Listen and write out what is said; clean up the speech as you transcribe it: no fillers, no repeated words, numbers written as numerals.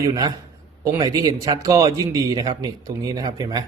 อยู่นะ องค์ไหนที่เห็นชัดก็ยิ่งดีนะครับ นี่ตรงนี้นะครับเห็นไหม